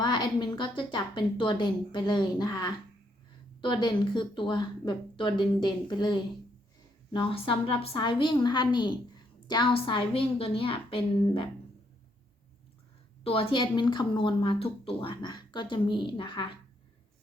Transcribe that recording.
ว่าแอดมินก็จะจับเป็นตัวเด่นไปเลยนะคะ ตัวเด่นคือตัวแบบตัวเด่นๆไปเลย เนาะสำหรับสายวิ่งนะคะนี่จะเอาสายวิ่งตัวนี้เป็นแบบ ตัวที่แอดมินคำนวณมาทุกตัวนะก็จะมีนะคะ